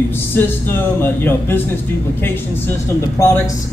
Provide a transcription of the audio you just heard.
System, you know, business duplication system. The products.